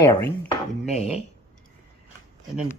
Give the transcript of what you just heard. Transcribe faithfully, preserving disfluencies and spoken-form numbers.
Bearing in there, and then